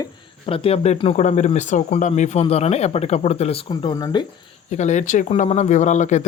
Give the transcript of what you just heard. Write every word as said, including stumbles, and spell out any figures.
ప్రతి అప్డేట్ను కూడా మీరు మిస్ అవ్వకుండా మీ ఫోన్ ద్వారానే ఎప్పటికప్పుడు తెలుసుకుంటూ ఉండండి. ఇక లేట్ చేయకుండా మనం వివరాల్లోకి అయితే.